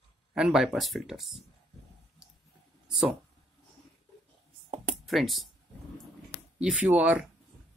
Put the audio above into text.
and bypass filters. So friends, if you are